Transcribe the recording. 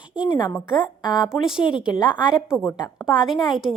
ഇനി നമുക്ക് പുളിശ്ശേരിക്കുള്ള അരപ്പ് കൂട്ടാം. അപ്പോൾ അതിനായിട്ട്